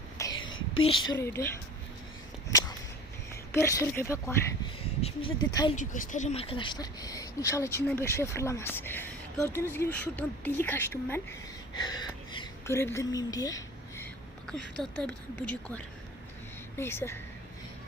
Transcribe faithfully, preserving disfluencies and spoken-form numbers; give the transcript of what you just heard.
Bir sürüydü. Bir sürü köpek var. Şimdi size detaylıca göstereceğim arkadaşlar. İnşallah içinden bir şey fırlamaz. Gördüğünüz gibi şuradan delik açtım ben. Görebilir miyim diye. Bakın şurada hatta bir tane böcek var. Neyse.